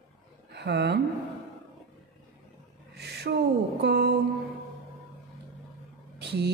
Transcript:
横、竖钩、提。